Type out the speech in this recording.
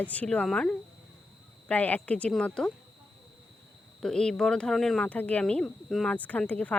ছিল আমার প্রায় 1 কেজির মতো। তো এই বড় ধরনের মাথাকে আমি মাঝখান থেকে।